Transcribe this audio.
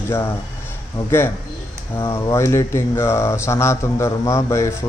Okay, violating Sanatan Dharma by